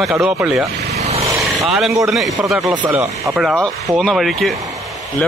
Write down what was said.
കടുവാപ്പള്ളിയാണ്, ആലങ്കോടിന് ഇപ്പുറത്തായിട്ടുള്ള സ്ഥലമാണ്. അപ്പോഴാ പോകുന്ന വഴിക്ക്